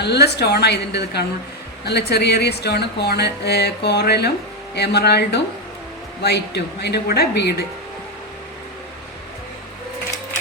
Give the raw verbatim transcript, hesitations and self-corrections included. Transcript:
നല്ല സ്റ്റോണാണ് ഇതിന്റെ ഇത് കാണും. നല്ല ചെറിയ ചെറിയ സ്റ്റോണ്, കോണ കോറലും എമറാൾഡും വൈറ്റും, അതിന്റെ കൂടെ ബീഡ്.